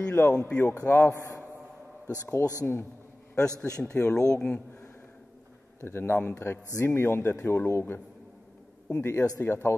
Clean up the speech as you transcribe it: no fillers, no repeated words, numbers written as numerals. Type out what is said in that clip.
Schüler und Biograf des großen östlichen Theologen, der den Namen trägt, Simeon der Theologe, um die erste Jahrtausend.